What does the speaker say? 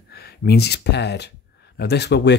It means it's paired. Now this will work.